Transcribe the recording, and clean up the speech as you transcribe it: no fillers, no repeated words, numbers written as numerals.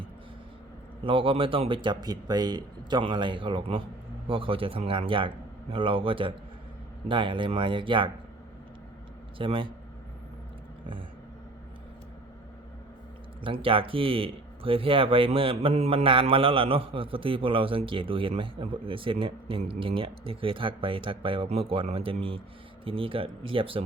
เราก็ไม่ต้องไปจับผิดไปจ้องอะไรเขาหรอกเนาะเพราะเขาจะทำงานยากแล้วเราก็จะ ได้อะไรมายากๆใช่ไหม หลังจากที่เผยแพร่ไปเมื่อมันนานมาแล้วล่ะเนาะที่พวกเราสังเกตดูเห็นไหมเส้นเนี้ยอย่างเงี้ยที่เคยทักไปว่าเมื่อก่อนมันจะมีทีนี้ก็เรียบเสมอ